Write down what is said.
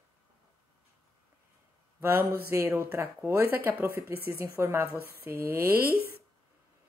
Vamos ver outra coisa que a prof precisa informar vocês.